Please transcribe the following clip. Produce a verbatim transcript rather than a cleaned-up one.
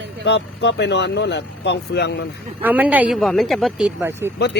ก็ก็ไปนอนโน่นแหละกองเฟืองนั่น เอามันได้อยู่บ่ มันจะบ่ติดบ่ชิด บ่ติ